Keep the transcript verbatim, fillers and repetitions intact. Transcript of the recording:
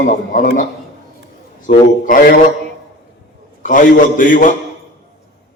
ನಾವು ಮಾಡೋಣ. ಸೊ ಕಾಯುವ ಕಾಯುವ ದೈವ.